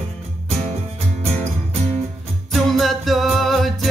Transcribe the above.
Don't let the